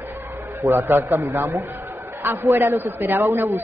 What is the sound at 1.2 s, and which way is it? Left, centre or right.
A man's voice, right.